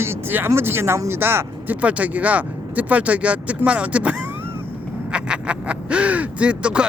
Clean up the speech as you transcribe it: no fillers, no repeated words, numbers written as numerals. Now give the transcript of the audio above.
야무지게 나옵니다. 뒷발차기가 뒷발차기가 뒷말.